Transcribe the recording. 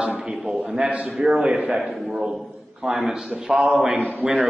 people, and that severely affected world climates. The following winter